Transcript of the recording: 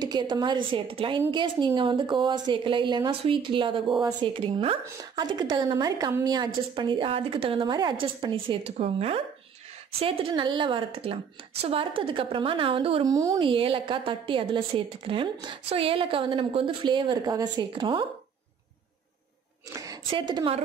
ஏற்ற மாதிரி சேர்த்துக்கலாம். இன்கேஸ் நீங்கள் வந்து கோவா சேர்க்கல, இல்லைன்னா ஸ்வீட் இல்லாத கோவா சேர்க்குறீங்கன்னா அதுக்கு தகுந்த மாதிரி கம்மியாக அட்ஜஸ்ட் பண்ணி அதுக்கு தகுந்த மாதிரி அட்ஜஸ்ட் பண்ணி சேர்த்துக்கோங்க. சேர்த்துட்டு நல்லா வறுத்துக்கலாம். ஸோ வறுத்ததுக்கப்புறமா நான் வந்து ஒரு 3 ஏலக்காய் தட்டி அதில் சேர்த்துக்கிறேன். ஸோ ஏலக்காய் வந்து நமக்கு வந்து ஃப்ளேவருக்காக சேர்க்குறோம். சேர்த்துட்டு